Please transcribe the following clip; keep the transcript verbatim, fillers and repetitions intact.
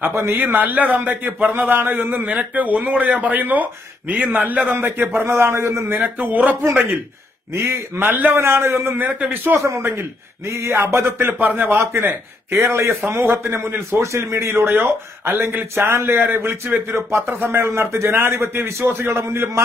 അപ്പൊ നീ നല്ല തന്തയ്ക്ക് പിറന്നതാണ് എന്ന് നിനക്ക് ഒന്നുകൂടെ ഞാൻ പറയുന്നു, നീ നല്ല തന്തയ്ക്ക് പിറന്നതാണ് എന്ന് നിനക്ക് ഉറപ്പുണ്ടെങ്കിൽ, നീ നല്ലവനാണ് എന്ന് നിനക്ക് വിശ്വാസമുണ്ടെങ്കിൽ, നീ ഈ അബദ്ധത്തിൽ പറഞ്ഞ വാക്കിനെ കേരളീയ സമൂഹത്തിന് മുന്നിൽ സോഷ്യൽ മീഡിയയിലൂടെയോ അല്ലെങ്കിൽ ചാനലുകാരെ വിളിച്ചു വരുത്തിയൊരു പത്രസമ്മേളനം നടത്തി ജനാധിപത്യ വിശ്വാസികളുടെ മുന്നിൽ.